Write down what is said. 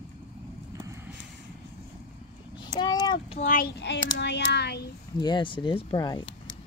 So bright in my eyes. Yes, it is bright.